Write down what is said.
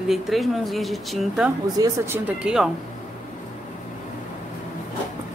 Dei três mãozinhas de tinta. Usei essa tinta aqui, ó.